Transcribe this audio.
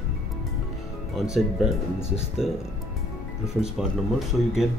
Onset brand, and this is the reference part number. So you get